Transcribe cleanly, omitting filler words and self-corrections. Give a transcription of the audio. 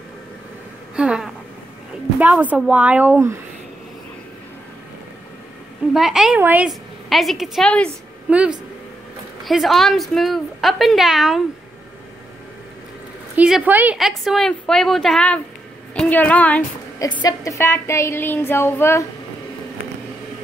That was a while. But anyways, as you can tell, his arms move up and down. He's a pretty excellent inflatable to have in your lawn, except the fact that he leans over.